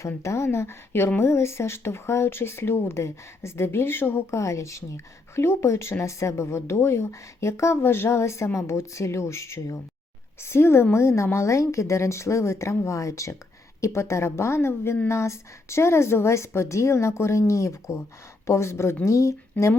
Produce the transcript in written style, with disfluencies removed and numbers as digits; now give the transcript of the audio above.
Фонтана юрмилися, штовхаючись люди, здебільшого калічні, хлюпаючи на себе водою, яка вважалася, мабуть, цілющою. Сіли ми на маленький деренчливий трамвайчик, і потарабанив він нас через увесь Поділ на Куренівку, повз брудні,